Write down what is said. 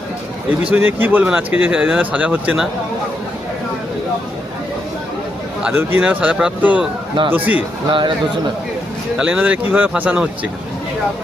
এই বিষয় নিয়ে কি বলবেন? আজকে যে এনাদের সাজা হচ্ছে না, আদৌ কি এনারা সাজাপ্রাপ্ত না। দোষী? না, এরা দোষী না। তাহলে এনাদের কিভাবে ফাঁসানো হচ্ছে এখানে?